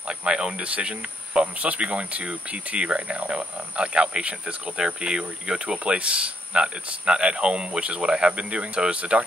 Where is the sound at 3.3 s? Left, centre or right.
Right.